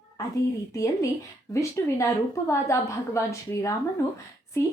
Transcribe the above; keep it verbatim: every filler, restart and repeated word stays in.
ಅದೇ ರೀತಿಯಲ್ಲಿ ವಿಷ್ಣುವಿನ ರೂಪವಾದ ಭಗವಾನ್ ಶ್ರೀರಾಮನು.